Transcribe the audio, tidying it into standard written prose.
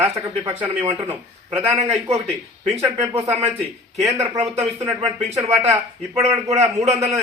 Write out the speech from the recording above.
రాష్ట్ర కమిటీ పక్షాన మేము అంటున్నాం. ప్రధానంగా ఇంకొకటి, పెన్షన్ పెంపు సంబంధించి కేంద్ర ప్రభుత్వం ఇస్తున్నటువంటి పెన్షన్ వాటా ఇప్పటి వరకు కూడా 300.